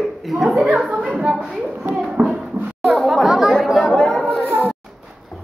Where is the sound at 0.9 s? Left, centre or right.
Right.